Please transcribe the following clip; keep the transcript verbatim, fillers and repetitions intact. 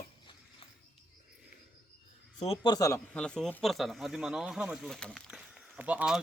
Super സ്ഥലം, നല്ല super സ്ഥലം, അതിമനോഹരമായിട്ടുള്ള സ്ഥലം. അപ്പോൾ ആ.